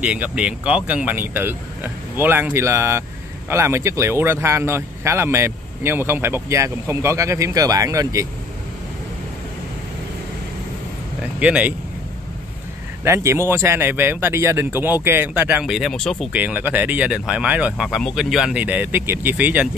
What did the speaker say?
Điện gặp điện có cân bằng điện tử. Vô lăng thì là nó làm bằng chất liệu urethan thôi, khá là mềm, nhưng mà không phải bọc da, cũng không có các cái phím cơ bản đâu anh chị. Đây, ghế nỉ. Để anh chị mua con xe này về chúng ta đi gia đình cũng ok, chúng ta trang bị thêm một số phụ kiện là có thể đi gia đình thoải mái rồi, hoặc là mua kinh doanh thì để tiết kiệm chi phí cho anh chị.